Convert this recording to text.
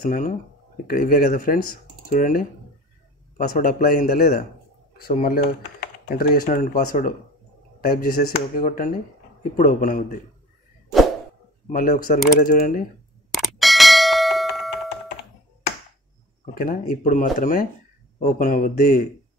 చేస్తున్నాను. ఇక్కడ ఇవే కదా ఫ్రెండ్స్, చూడండి పాస్వర్డ్ అప్లై అయిందా లేదా. సో మళ్ళీ ఎంటర్ చేసినటువంటి పాస్వర్డ్ టైప్ చేసేసి ఓకే కొట్టండి, ఇప్పుడు ఓపెన్ అవుద్ది. మళ్ళీ ఒకసారి వేరే చూడండి, ఓకేనా, ఇప్పుడు మాత్రమే ఓపెన్ అవుద్ది.